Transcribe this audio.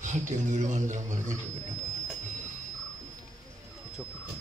ആദ്യം ഒരു മന്ത്രം പറഞ്ഞിട്ട് പിന്നെ.